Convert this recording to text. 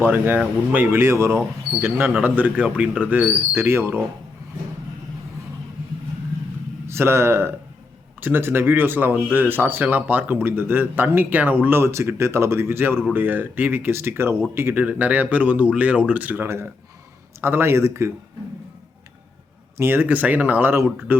பாருங்கள், உண்மை வெளியே வரும், என்ன நடந்திருக்கு அப்படின்றது தெரிய வரும். சில சின்ன சின்ன வீடியோஸ்லாம் வந்து ஷார்ட்ஸ்லாம் பார்க்க முடிந்தது. தண்ணி கேனை உள்ளே வச்சுக்கிட்டு தளபதி விஜய் அவர்களுடைய டிவிகே ஸ்டிக்கரை ஒட்டிக்கிட்டு நிறையா பேர் வந்து உள்ளே ரவுண்ட் அடிச்சிருக்கிறானுங்க. அதெல்லாம் எதுக்கு? நீ எதுக்கு சைனனை அலற விட்டுட்டு?